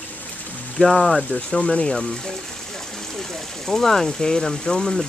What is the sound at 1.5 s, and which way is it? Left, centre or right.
Speech, centre.